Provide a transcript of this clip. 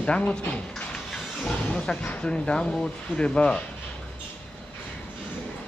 団子作る。この先っちょに団子を作れば。